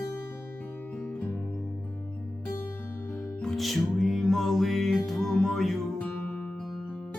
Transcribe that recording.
Почуй молитву мою.